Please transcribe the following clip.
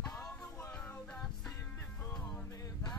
All the world I've seen before me.